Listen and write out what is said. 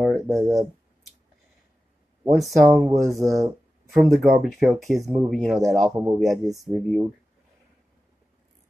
But one song was from the Garbage Pail Kids movie, you know, that awful movie I just reviewed.